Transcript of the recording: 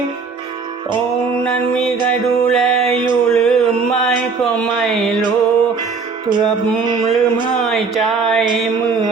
ตรงนั้นมีใครดูแลอยู่หรือไม่ก็ไม่รู้ เกือบลืมหายใจเมื่อ